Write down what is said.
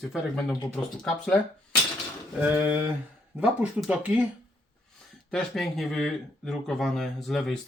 Cyferek, będą po prostu kapsle. Dwa push-to-talki, też pięknie wydrukowane z lewej.